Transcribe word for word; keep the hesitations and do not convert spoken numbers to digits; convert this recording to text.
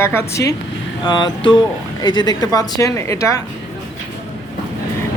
দেখাচ্ছি। তো এই যে দেখতে পাচ্ছেন এটা।